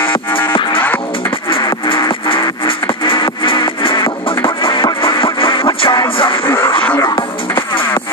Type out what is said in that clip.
Put your hands up.